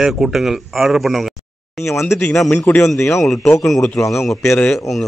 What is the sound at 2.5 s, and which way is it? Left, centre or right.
Speech, left.